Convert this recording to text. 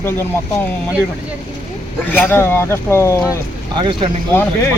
మొత్తం మళ్ళీ ఇది ఆగస్టులో, ఆగస్ట్ ఎండింగ్ వానకి.